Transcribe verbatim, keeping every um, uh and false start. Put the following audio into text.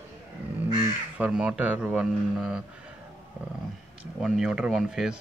Mm, for motor, one uh, uh, one neutral, one phase.